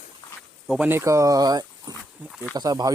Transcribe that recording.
तो पण एक असा भाविक.